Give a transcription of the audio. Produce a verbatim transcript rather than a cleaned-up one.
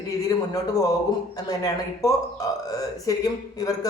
രീതിയിൽ മുന്നോട്ട് പോകും എന്ന് തന്നെയാണ് ഇപ്പോൾ ശരിക്കും ഇവർക്ക്.